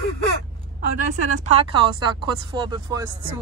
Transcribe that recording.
Aber da ist ja das Parkhaus da kurz vor, bevor es zu